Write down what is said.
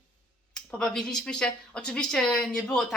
Pobawiliśmy się. Oczywiście nie było tak,